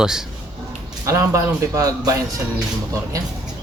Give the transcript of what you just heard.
Boss. Ala kang balung pipag-buy and sell motor yan?